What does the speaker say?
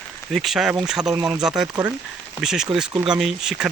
রিক্সা এবং সাধারণ মানুষ যাতায়াত করেন, বিশেষ করে স্কুলগামী শিক্ষার্থী।